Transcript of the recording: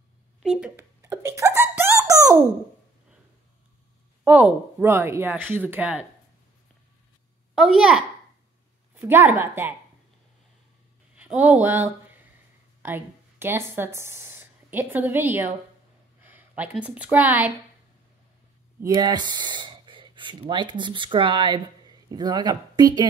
Because of Doggo! Oh, right, yeah, she's a cat. Oh, yeah. Forgot about that. Oh, well. I guess that's it for the video. Like and subscribe. Yes. You should like and subscribe, even though I got beaten.